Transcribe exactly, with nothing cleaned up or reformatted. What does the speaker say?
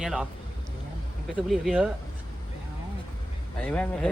เนี่ยเหรอ มึงไปสูบบุหรี่กับพี่เถอะ ไอ้แม่งไม่เคย